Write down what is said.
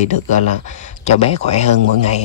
Được gọi là cho bé khỏe hơn mỗi ngày.